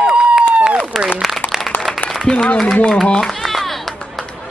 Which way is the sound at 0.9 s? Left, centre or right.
Centre.